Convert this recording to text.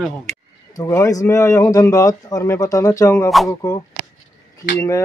तो गाइस मैं आया हूँ धनबाद और मैं बताना चाहूँगा आप लोगों को कि मैं।